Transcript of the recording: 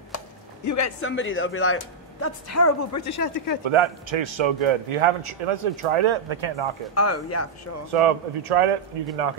You'll get somebody that'll be like, that's terrible British etiquette. But that tastes so good. If you haven't, unless they've tried it, they can't knock it. Oh, yeah, for sure. So if you tried it, you can knock it.